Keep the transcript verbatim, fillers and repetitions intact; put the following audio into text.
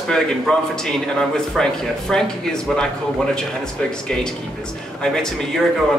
In Braamfontein, and I'm with Frank here. Frank is what I call one of Johannesburg's gatekeepers. I met him a year ago on